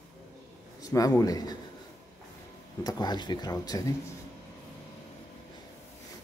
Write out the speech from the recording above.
اسمع مولاي، نعطيك واحد الفكرة عاوتاني.